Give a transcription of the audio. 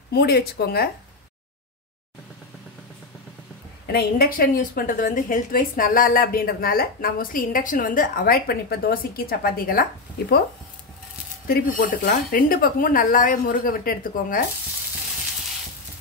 மூடி வச்சுக்கோங்க. ஏன்னா இண்டக்ஷன் யூஸ் பண்ணுறது வந்து ஹெல்த் வைஸ் நல்லா இல்லை அப்படின்றதுனால நான் மோஸ்ட்லி இண்டக்ஷன் வந்து அவாய்ட் பண்ணிப்பேன் தோசைக்கு சப்பாத்திக்கெல்லாம். இப்போது திருப்பி போட்டுக்கலாம். ரெண்டு பக்கமும் நல்லாவே முருகை விட்டு எடுத்துக்கோங்க.